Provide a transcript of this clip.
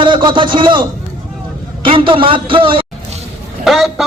কথা ছিল, কিন্তু মাত্র প্রায়।